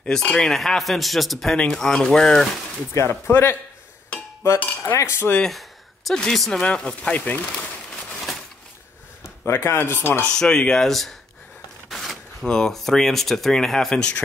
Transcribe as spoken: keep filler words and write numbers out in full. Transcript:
is three and a half inch, just depending on where we've got to put it. But actually, it's a decent amount of piping. But I kinda just wanna show you guys a little three inch to three and a half inch